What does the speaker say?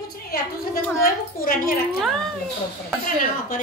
कुछ नहीं, तू से तो वो पूरा नहीं रखा।